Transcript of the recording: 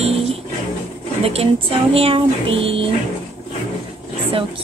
Looking so happy. So cute.